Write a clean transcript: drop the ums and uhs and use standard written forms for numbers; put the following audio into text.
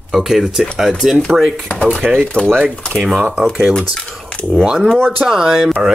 Okay, it didn't break. Okay, the leg came off. Okay, let's one more time. All right.